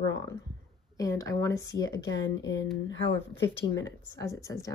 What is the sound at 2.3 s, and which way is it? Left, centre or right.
Speech, left.